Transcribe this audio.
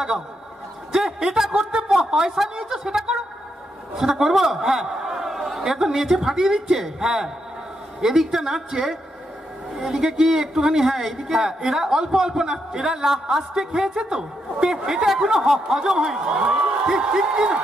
লাগাও, যে এটা করতে পয়সা নিয়েছো সেটা করো। সেটা করবো? হ্যাঁ। এ তো নেচে ফাটিয়ে দিচ্ছে। হ্যাঁ। এদিকটা নাচছে, এদিকে কি একটুখানি, হ্যাঁ এদিকে, হ্যাঁ, এরা অল্প অল্প নাচছে। এরা লাস্টে খেয়েছে তো, এটা এখনো হজম হয়নি, ঠিক কি না?